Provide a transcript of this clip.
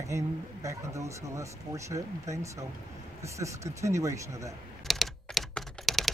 Backing those who are less fortunate and things. So this is a continuation of that.